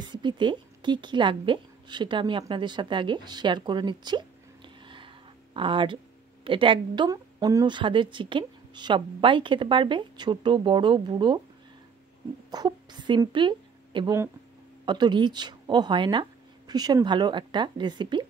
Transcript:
রেসিপিতে কি কি লাগবে সেটা আমি আপনাদের সাথে আগে শেয়ার করে নিচ্ছি। আর এটা একদম অন্য স্বাদের চিকেন, সবাই খেতে পারবে, ছোট বড় বুড়ো। খুব সিম্পল এবং অত রিচও হয় না, ভীষণ ভালো একটা রেসিপি।